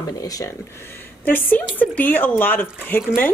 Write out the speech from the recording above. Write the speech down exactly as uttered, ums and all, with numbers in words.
Combination. There seems to be a lot of pigment.